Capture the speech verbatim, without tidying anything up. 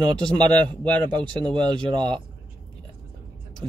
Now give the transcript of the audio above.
Know, it doesn't matter whereabouts in the world you are.